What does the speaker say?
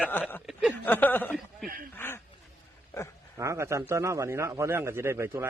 เอากะซั่นตัวเนาะ บัดนี้เนาะ พอเรื่องก็สิได้ไปธุระ